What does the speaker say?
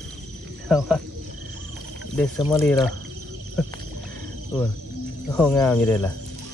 แต่ว่า เด็ดสมอลีเหรอ โอ้โห งามอยู่เด้ล่ะ